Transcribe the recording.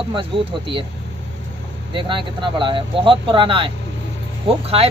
मजबूत होती है। देख रहे हैं कितना बड़ा है, बहुत पुराना है, खूब खाए।